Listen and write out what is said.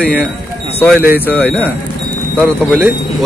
यहाँ 100 ल्याएछ होइन, तर तपाईँले।